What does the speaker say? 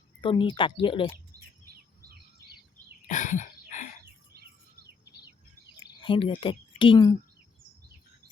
ต้นนี้ตัดเยอะเลย ให้เหลือแต่กิ่ง